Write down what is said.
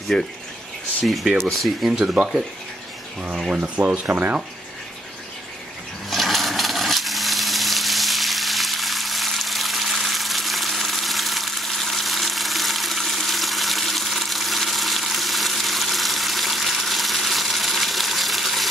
Be able to see into the bucket when the flow is coming out.